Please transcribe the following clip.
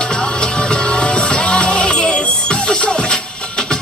All you gotta say is.